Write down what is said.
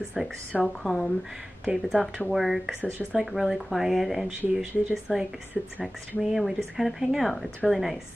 It's like so calm. David's off to work, so it's just like really quiet, and she usually just like sits next to me and we just kind of hang out. It's really nice.